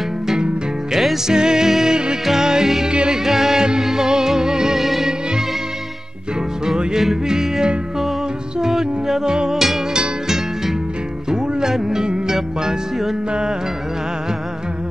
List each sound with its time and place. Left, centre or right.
0.9 s music: centre
2.9 s music: right
3.3 s music: centre
4.8 s music: centre
7.0 s music: centre